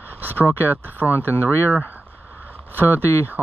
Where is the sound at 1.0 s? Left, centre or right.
Left.